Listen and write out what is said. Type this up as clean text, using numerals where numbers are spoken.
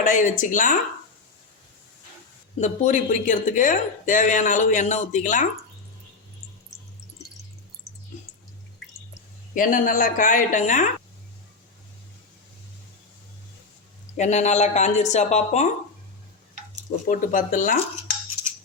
கடாய் வச்சுக்கலாம். இந்த பூரி பொரிக்கிறதுக்கு தேவையான அளவு எண்ணெய் ஊற்றிக்கலாம். எண்ணெய் நல்லா காயட்டுங்க. எண்ணெய் நல்லா காஞ்சிருச்சா பார்ப்போம். இப்போ போட்டு பார்த்துடலாம்.